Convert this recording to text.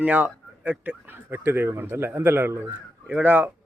പിന്നെ 8 ദൈവങ്ങളുണ്ട് അല്ലേ? എന്തെല്ലാം ഉള്ളത് ഇവിടെ?